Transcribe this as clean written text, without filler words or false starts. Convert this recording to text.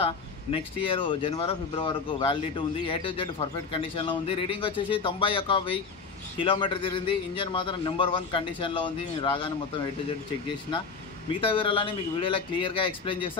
Next year జనవరి ఫిబ్రవరి వరకు validity ఉంది. A to Z perfect కండిషన్లో ఉంది. రీడింగ్ వచ్చేసి 91,000 కిలోమీటర్ తిరిగింది. ఇంజన్ మాత్రం నెంబర్ 1 కండిషన్లో ఉంది. నేను రాగానే మొత్తం A to Z check చేసిన. మిగతా వివరాలని మీకు వీడియోలో క్లియర్గా ఎక్స్ప్లెయిన్ చేస్తాను.